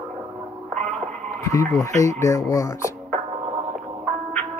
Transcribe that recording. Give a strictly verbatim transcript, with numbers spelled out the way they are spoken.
People hate that watch.